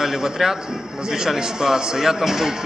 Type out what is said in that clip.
В отряд надзвичайной ситуации. Я там был.